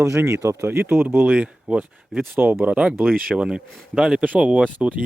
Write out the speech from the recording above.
Довжині, тобто і тут були ось, від стовбура, так, ближче вони. Далі пішло, ось тут.